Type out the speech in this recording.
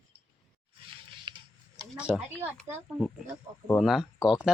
भारी वाटतं पण थोडं हो ना, कोकणात.